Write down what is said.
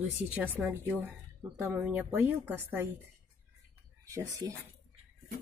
Сейчас налью. Вот там у меня поилка стоит. Сейчас я.